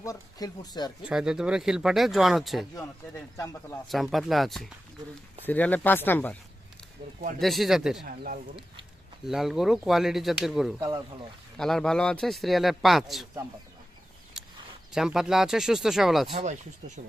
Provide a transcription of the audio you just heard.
উপর খিল ফুটছে আর কি। ছয় দাঁতের পরে খিলপাটে জোয়ান হচ্ছে। জোয়ান হচ্ছে, এই দেখেন চাম্পাতলা আছে। চাম্পাতলা আছে। সিরিয়ালে 5 নাম্বার। গরুর quality। দেশি জাতের। হ্যাঁ, লাল গরু। লাল গরু, কোয়ালিটি জাতের গরু। কালার ভালো আছে। কালার ভালো আছে। সিরিয়ালের 5। এই যে চাম্পাতলা। চাম্পাতলা আছে, সুস্থ সবল আছে। হ্যাঁ ভাই, সুস্থ সবল।